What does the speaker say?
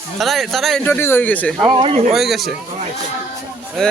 তারা ইন্ট্রোডিউস হয়ে গেছে, হয়ে গেছে।